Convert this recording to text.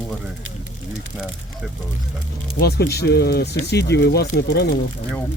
Вікна, все повискакувало. Вас хоч сусідів і вас не поранило? Я.